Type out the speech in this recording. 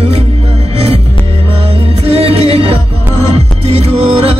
내 마음 들킬까봐 뒤돌아.